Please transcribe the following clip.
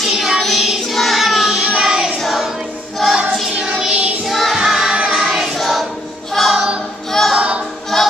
こっちの水はないぞ。ほほほ。